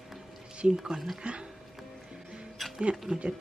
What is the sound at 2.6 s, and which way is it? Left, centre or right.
Music, centre.